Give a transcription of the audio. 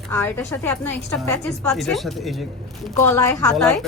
আর এটার সাথে আপনার এক্সট্রা প্যাচেস পাচ্ছেন। এটার সাথে এই যে গলায়, হাতায়।